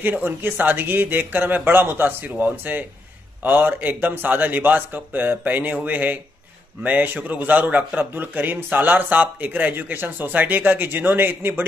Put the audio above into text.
लेकिन उनकी सादगी देखकर मैं बड़ा मुतासिर हुआ उनसे, और एकदम सादा लिबास पहने हुए है। मैं शुक्रगुजार हूँ डॉक्टर अब्दुल करीम सालार साहब इकरा एजुकेशन सोसाइटी का कि जिन्होंने इतनी बड़ी।